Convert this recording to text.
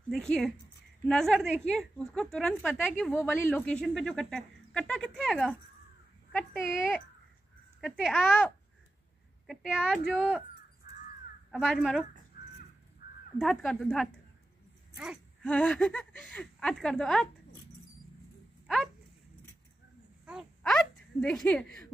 देखिए नज़र देखिए, उसको तुरंत पता है कि वो वाली लोकेशन पे जो कट्टा है। कट्टा कित्थे हैगा? कट्टे कट्टे आओ, कट्टे आओ, जो आवाज़ मारो, धात कर दो, धात अत कर दो, अत अत अत। देखिए।